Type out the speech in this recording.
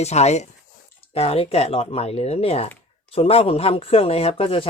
ใช้ กาวนี่แกะหลอดใหม่เลยนะเนี่ย ส่วนมากผมทำเครื่องนะครับ ก็จะใช้